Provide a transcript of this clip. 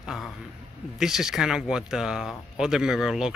This is kind of what the other mirror looks